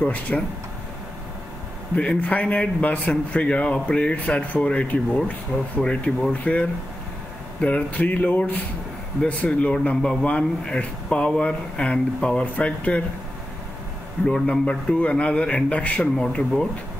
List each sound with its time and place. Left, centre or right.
0.0 s speech: left
2.0 s speech: left
14.2 s speech: centre
16.2 s speech: centre